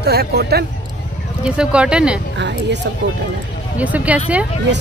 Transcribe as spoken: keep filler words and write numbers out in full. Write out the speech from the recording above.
तो है कॉटन। ये सब कॉटन है? हाँ, ये सब कॉटन है। ये सब कैसे है? ये।